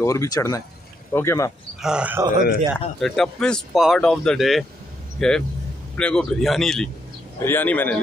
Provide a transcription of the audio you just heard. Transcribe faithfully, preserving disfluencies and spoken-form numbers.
और भी चढ़ना है। Okay ma'am. हाँ, हो गया। The toughest part of the day के अपने को बिरयानी ली, बिरयानी मैंने ली।